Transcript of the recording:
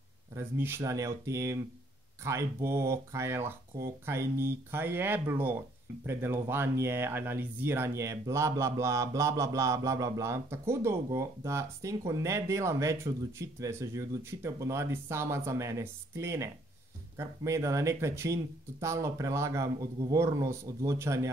Razmišljanje o tem, kaj bo, kaj je lahko, kaj ni, kaj je bilo, predelovanje, analiziranje, bla, bla, bla, bla, bla, bla, bla, bla, bla. Tako dolgo, da s tem, ko ne delam več odločitve, se že odločitev ponavadi sama za mene sklene. Kar pomeni, da na nek način totalno prelagam odgovornost odločanja.